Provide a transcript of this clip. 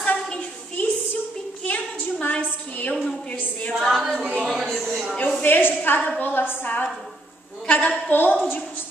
Sacrifício pequeno demais que eu não perceba. Eu vejo cada bolo assado, cada ponto de costura.